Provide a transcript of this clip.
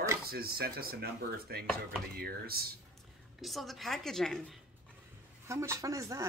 Has sent us a number of things over the years. I just love the packaging. How much fun is that?